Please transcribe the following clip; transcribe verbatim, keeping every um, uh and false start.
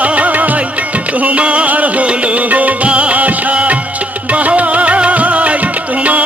তোমার হলো বাসা, বাবাই তোমার।